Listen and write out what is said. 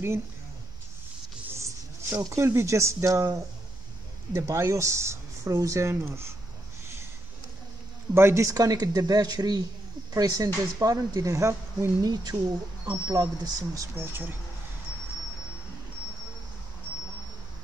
So it could be just the BIOS frozen, or by disconnecting the battery, pressing this button didn't help. We need to unplug the CMOS battery.